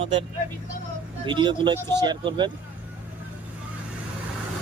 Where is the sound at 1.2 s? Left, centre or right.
Centre.